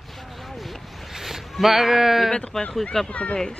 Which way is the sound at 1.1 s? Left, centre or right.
Centre.